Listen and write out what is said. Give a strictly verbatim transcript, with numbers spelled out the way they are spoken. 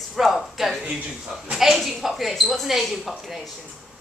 Rob, go. The aging population. Aging population. What's an aging population?